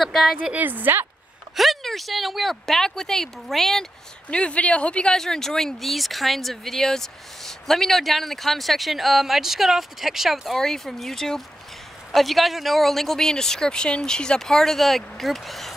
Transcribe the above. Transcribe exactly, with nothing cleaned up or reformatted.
Up guys, it is Zach Henderson and we are back with a brand new video. Hope you guys are enjoying these kinds of videos. Let me know down in the comment section. Um, I just got off the tech shop with Ari from YouTube. Uh, if you guys don't know her, link will be in the description. She's a part of the group.